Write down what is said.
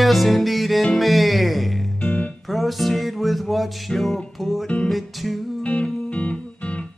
Yes, indeed, and may proceed with what you're putting me to.